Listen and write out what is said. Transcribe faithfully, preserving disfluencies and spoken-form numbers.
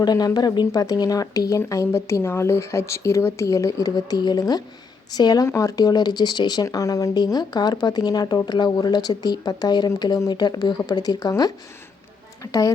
Number அப்படின்னு பார்த்தீங்கன்னா TN ஐம்பத்தி நாலு ஹெச் இருபத்தி ஏழு இருபத்தி ஏழுங்க. சேலம் ஆர்டிஓவில் ரிஜிஸ்ட்ரேஷன் ஆன வண்டிங்க. கார் பார்த்தீங்கன்னா டோட்டலாக ஒரு லட்சத்தி பத்தாயிரம் கிலோமீட்டர் உபயோகப்படுத்தியிருக்காங்க. டயர்.